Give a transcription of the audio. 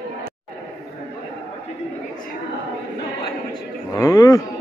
Huh?